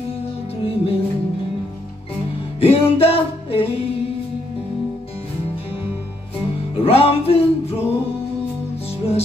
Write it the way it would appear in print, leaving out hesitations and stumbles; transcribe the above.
Dreaming in that age, rambling roads.